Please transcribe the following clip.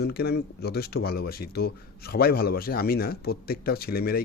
দুজনকে না আমি যথেষ্ট ভালোবাসি। তো সবাই ভালোবাসে, আমি না, প্রত্যেকটা ছেলেমেয়েরাই।